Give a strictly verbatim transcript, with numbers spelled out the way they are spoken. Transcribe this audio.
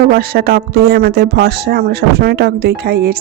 বর্ষা, টক দই আমাদের ভরসা, আমরা সবসময় টক দই খাই। এর।